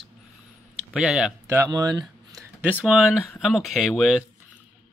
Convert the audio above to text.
But yeah, that one. This one I'm okay with.